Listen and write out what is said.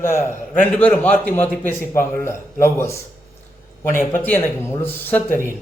ரெண்டு பேரும் மாற்றி மாற்றி பேசிப்பாங்கல்ல லவ்வர்ஸ், உன்னைய பற்றி எனக்கு முழுசாக தெரியும்.